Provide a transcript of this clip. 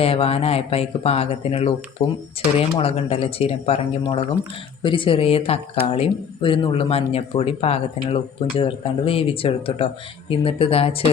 വേവാനായപ്പോൾ അതിക്ക് പാകത്തിനുള്ള ഉപ്പും ചെറിയ മുളകുണ്ടല്ലോ, ചീരപ്പറങ്കി മുളകും ഒരു ചെറിയ തക്കാളിയും ഒരു നുള്ളു മഞ്ഞൾപ്പൊടിയും പാകത്തിനുള്ള ഉപ്പും ചേർത്താണ്ട് വേവിച്ചെടുത്തു കേട്ടോ. എന്നിട്ട് ഇതാ.